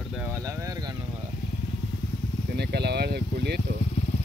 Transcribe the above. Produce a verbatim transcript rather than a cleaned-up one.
Va la verga, no joda. Tiene que lavarse el culito.